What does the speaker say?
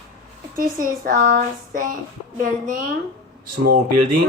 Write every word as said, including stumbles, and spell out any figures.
This is a same building. Small building.